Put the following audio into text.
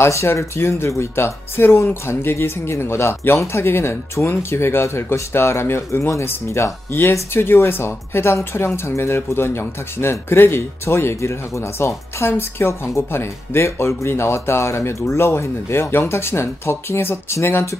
아시아를 뒤흔들고 있다. 새로운 관객이 생기는 거다. 영탁에게는 좋은 기회가 될 것이다 라며 응원했습니다. 이에 스튜디오에서 해당 촬영 장면을 보던 영탁씨는 그렉이 저 얘기를 하고 나서 타임스퀘어 광고판에 내 얼굴이 나왔다 라며 놀라워했는데요. 영탁씨는 더킹에서 진행한